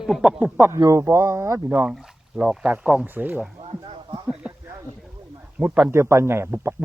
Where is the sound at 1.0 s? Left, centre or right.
Right.